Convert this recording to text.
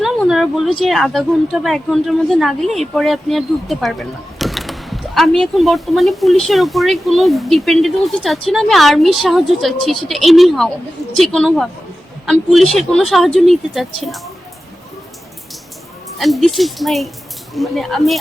ওনারা বললো যে আধা ঘন্টা বা 1 ঘন্টার মধ্যে না গেলে এরপরে আপনি আর ঢুকতে পারবেন না। তো আমি এখন বর্তমানে পুলিশের উপরে কোনো ডিপেন্ডেন্ট হতে চাচ্ছি না, আমি আর্মির সাহায্য চাচ্ছি, সেটা এনি how, যে কোনোভাবে। আমি পুলিশের কোনো সাহায্য নিতে চাচ্ছি না। And this is my, মানে আমি।